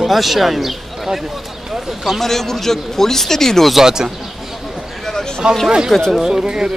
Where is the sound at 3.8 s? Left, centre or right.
Centre.